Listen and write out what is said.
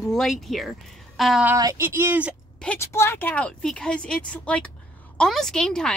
Light here. It is pitch black out because it's like almost game time.